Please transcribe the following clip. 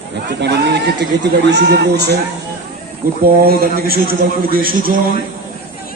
রাখতে পারেননি। এক্ষেত্রে গতি বাড়িয়ে সুযোগ রয়েছে। গুড বল, ডান দিকে সূর্য বল করে দিয়ে সুজন।